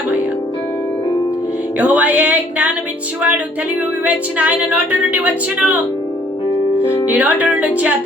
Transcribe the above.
యెహోవాయే జ్ఞానం ఇచ్చేవాడు, తెలివి వివేచన ఆయన నోట నుండి వచ్చును. నీ నోట నుండి వచ్చే ఆ.